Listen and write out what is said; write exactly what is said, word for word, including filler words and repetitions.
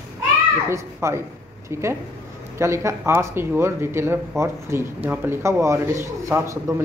rupees five, ठीक है। क्या लिखा है, ask your retailer for free, यहाँ पर लिखा हुआ ऑलरेडी साफ शब्दों में।